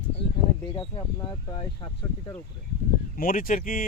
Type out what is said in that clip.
এইখানে বেড আছে আপনার প্রায় 67টার উপরে। মরিচের কি